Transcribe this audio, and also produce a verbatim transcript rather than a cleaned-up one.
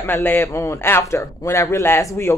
My laugh on after when I realized we